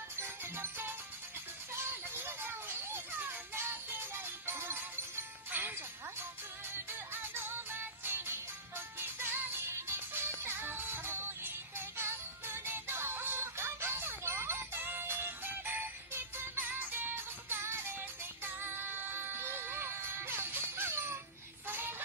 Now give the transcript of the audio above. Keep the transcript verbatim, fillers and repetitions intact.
いいじゃん、いいじゃん。いいんじゃない？